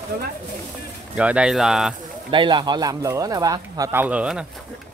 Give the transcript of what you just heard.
Rồi đây là họ làm lửa nè ba, họ tạo lửa nè.